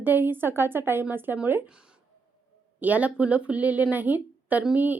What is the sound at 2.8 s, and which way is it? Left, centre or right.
A woman's voice, right.